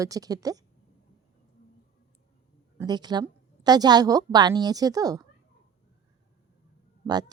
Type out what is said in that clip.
হয়েছে খেতে, দেখলাম। তা যাই হোক, বানিয়েছে তো। বাচ্চা।